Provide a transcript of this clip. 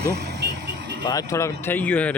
હતું. આજ થોડાક થઈ ગયો છે.